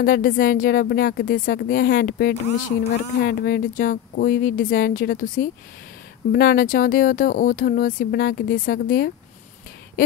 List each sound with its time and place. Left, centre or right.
0.0 s speech: left